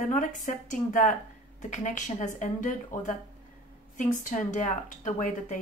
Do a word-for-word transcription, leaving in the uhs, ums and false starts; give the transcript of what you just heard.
They're not accepting that the connection has ended or that things turned out the way that they